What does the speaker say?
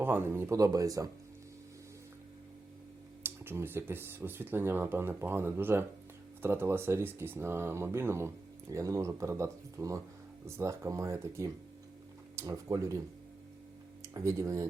Поганий, мені подобається. Чомусь якесь освітлення, напевне, погане. Дуже втратилася різкість на мобільному. Я не можу передати. Тут воно злегка має такі в кольорі виділення.